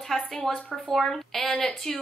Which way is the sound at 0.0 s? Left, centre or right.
Centre.